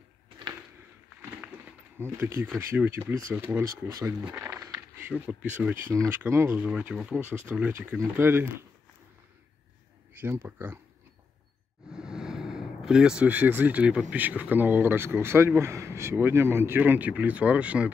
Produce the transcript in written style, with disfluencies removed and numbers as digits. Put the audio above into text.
Вот такие красивые теплицы от Уральской усадьбы. Все, подписывайтесь на наш канал, задавайте вопросы, оставляйте комментарии. Всем пока. Приветствую всех зрителей и подписчиков канала Уральская усадьба. Сегодня монтируем теплицу арочную.